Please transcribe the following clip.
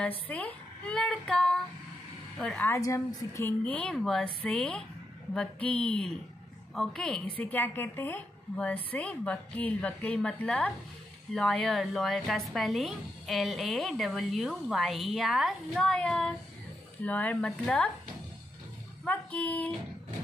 से लड़का। और आज हम सीखेंगे व से वकील। ओके, इसे क्या कहते हैं? व से वकील। वकील मतलब लॉयर। लॉयर का spelling LAWYER, lawyer. Lawyer मतलब वकील।